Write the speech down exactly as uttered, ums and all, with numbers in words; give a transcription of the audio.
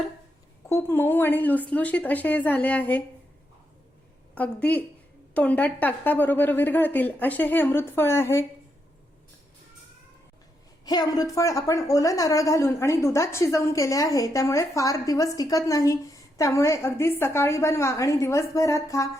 खूप मऊ आणि लुसलुशीत असे हे झाले आहे. अगदी तोंडात टाकता बरोबर विरघळतील असे हे अमृतफळ आहे. हे अमृतफळ आपण ओलं नारळ घालून आणि दुधात शिजवून केले आहे, त्यामुळे फार दिवस टिकत नाही. त्यामुळे अगदी सकाळी बनवा आणि दिवसभरात खा.